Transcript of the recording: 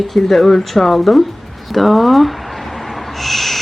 Şekilde ölçü aldım. Da.